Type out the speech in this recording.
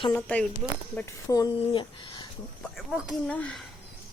তাই উঠবো, but phone নিয়ে পারবো কি না।